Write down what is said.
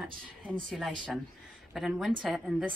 Much insulation, but in winter in this